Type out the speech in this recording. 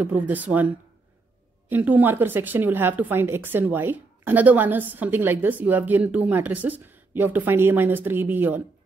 To prove this one. In two marker section, you will have to find X and Y. Another one is something like this. You have given two matrices. You have to find A minus 3B or